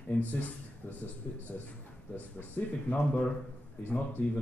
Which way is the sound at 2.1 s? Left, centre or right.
Left.